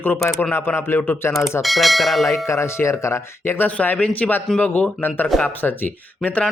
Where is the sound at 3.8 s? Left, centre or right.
Left.